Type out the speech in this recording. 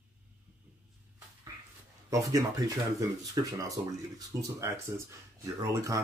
Don't forget my Patreon is in the description also, where you get exclusive access, your early content.